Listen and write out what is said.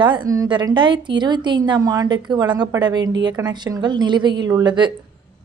இந்த 2025ஆம் ஆண்டுக்கு வழங்கப்பட வேண்டிய கனெக்ஷன்கள் நிலுவையில் உள்ளது.